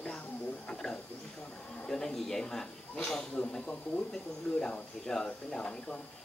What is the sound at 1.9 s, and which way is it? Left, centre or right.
Speech, centre.